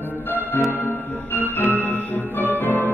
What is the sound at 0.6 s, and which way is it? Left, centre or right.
Music, left.